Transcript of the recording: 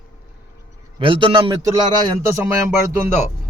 వెళ్తున్నాం మిత్రులారా, ఎంత సమయం పడుతుందో.